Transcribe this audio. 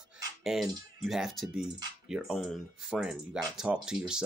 And you have to be your own friend. You got to talk to yourself.